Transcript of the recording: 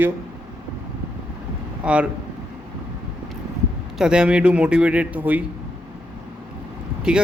আর যাতে আমি একটু মোটিভেটেড হই, ঠিক আছে।